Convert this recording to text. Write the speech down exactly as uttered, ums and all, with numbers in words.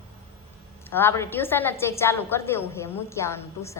હવે આપણે ટ્યુશન જ ચેક ચાલુ કરી દેવું છે, મૂકી આવવાનું ટ્યુશન.